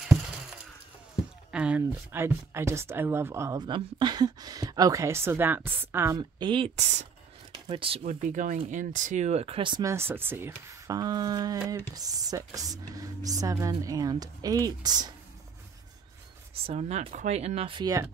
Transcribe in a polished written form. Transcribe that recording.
And I love all of them. Okay, so that's 8, which would be going into Christmas. Let's see, 5, 6, 7, and 8. So not quite enough yet.